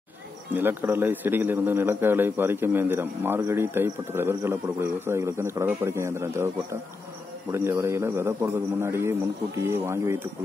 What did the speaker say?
நிலக்கடலை செடிகளிலிருந்து நிலக்கடலை பறிக்கும் இயந்திரம். மார்கழி தை பட்டத்தில் வேர்க்கடலை போடக்கூடிய விவசாயிகளுக்கு இந்த கடலை பறிக்கும் இயந்திரம் தேவைப்பட்டால் முடிஞ்ச வரையில் விதை போடுறதுக்கு முன்னாடியே முன்கூட்டியே வாங்கி வைத்துக்.